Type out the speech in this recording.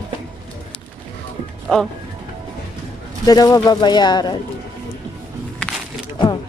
Oh. Dalawa babayaran. Oh.